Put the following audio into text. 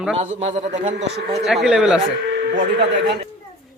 মাজাটা দেখান দর্শক ভাইদের, একই level আছে। বডিটা দেখান।